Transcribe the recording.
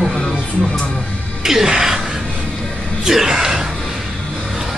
O kadar olsun, o kadar da.